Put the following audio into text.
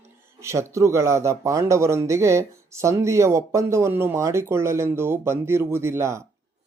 ಶತ್ರುಗಳಾದ ಪಾಂಡವರೊಂದಿಗೆ ಸಂಧಿಯ ಒಪ್ಪಂದವನ್ನು ಮಾಡಿಕೊಳ್ಳಲೆಂದು ಬಂದಿರುವುದಿಲ್ಲ.